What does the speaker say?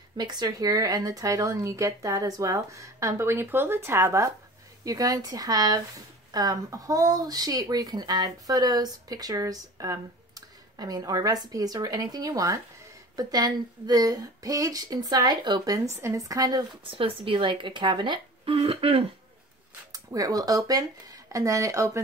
Mixer here and the title, and you get that as well. But when you pull the tab up, you're going to have a whole sheet where you can add photos, pictures, or recipes or anything you want. But then the page inside opens, and it's kind of supposed to be like a cabinet where it will open, and then it opens.